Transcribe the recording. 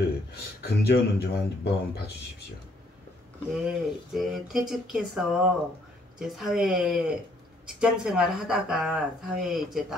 금전운 좀 한번 봐주십시오. 네, 이제 퇴직해서 이제 사회 직장 생활 하다가 사회에 이제